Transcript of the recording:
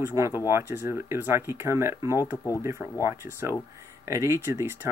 One of the watches. It was like he come at multiple different watches. So at each of these